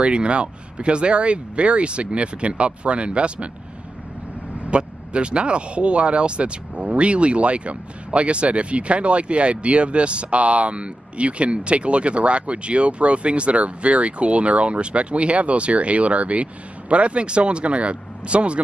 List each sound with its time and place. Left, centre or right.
0.0 s speech: right
4.6 s speech: right